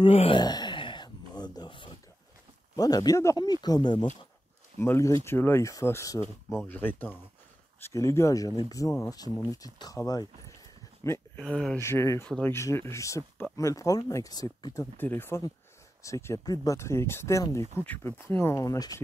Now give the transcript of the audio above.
Ouais, motherfucker. Bon, on a bien dormi quand même, hein. Malgré que là, il fasse... Bon, je réteins, hein. Parce que les gars, j'en ai besoin, hein, c'est mon outil de travail. Mais il faudrait que je sais pas. Mais le problème avec ces putains de téléphones, c'est qu'il n'y a plus de batterie externe. Du coup, tu peux plus en acheter.